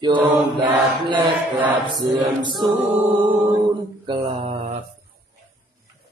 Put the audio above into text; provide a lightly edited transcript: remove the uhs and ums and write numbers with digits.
จงดับและกลับเสื่อมสูญ กราบ